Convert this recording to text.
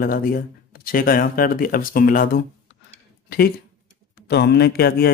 लगा दिया, तो 6 का यहाँ काट दिया। अब इसको मिला दूँ, ठीक। तो हमने क्या किया,